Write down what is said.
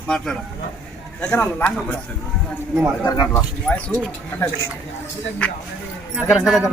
మాట్లాడ. దగ్గర.